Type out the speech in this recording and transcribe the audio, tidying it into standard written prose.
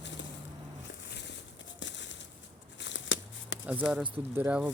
А зараз тут дерева.